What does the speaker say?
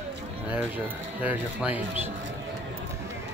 There's your flames.